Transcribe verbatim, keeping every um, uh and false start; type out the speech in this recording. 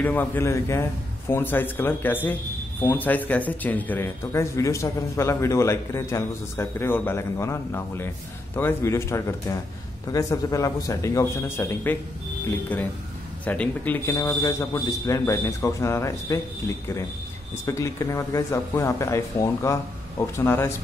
Video में आपके लिए लेके आए phone size colour कैसे फ़ोन साइज कैसे चेंज करें। तो guys video start करने से पहले वीडियो को लाइक करें, चैनल को सब्सक्राइब करें और बेल आइकन दबाना ना भूलें। तो guys video start करते हैं। तो गाइस सबसे पहले आपको सेटिंग का ऑप्शन है, सेटिंग पे क्लिक करें। सेटिंग पे क्लिक करने के बाद गाइस आपको display and brightness का ऑप्शन आ रहा है, इस पर क्लिक करें। इस पर क्लिक करने के बाद गाइस आपको यहाँ पे आईफोन का ऑप्शन आ रहा है, इस